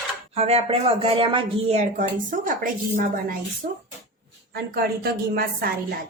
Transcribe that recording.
હવે આપણે વઘારિયામાં ઘી એડ કરીશું. આપણે ઘીમાં બનાવીશું અને કઢી તો ઘીમાં જ સારી લાગે.